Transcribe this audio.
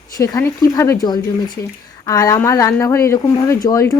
সেখানে কিভাবে জল জমেছে। আর আমার রান্নাঘরে এরকমভাবে জল।